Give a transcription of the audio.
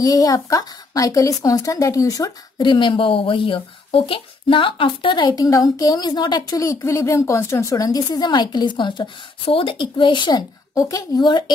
ये है आपका Michaelis constant that you should remember over here. Okay, now after writing down, Km is not actually equilibrium constant, student, this is a Michaelis constant. So the equation, okay, you are